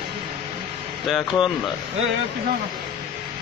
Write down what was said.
তো এখন।